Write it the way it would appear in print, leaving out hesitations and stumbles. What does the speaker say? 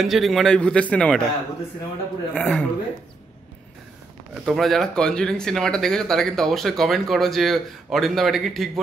Conjuring মানে ওই ভূতের সিনেমাটা। হ্যাঁ, ভূতের সিনেমাটা পুরো এরকম করবে। তোমরা যারা কনজুরিং সিনেমাটা দেখেছো তারা কিন্তু অবশ্যই কমেন্ট করো যে অরিন্দম এটা কি ঠিক।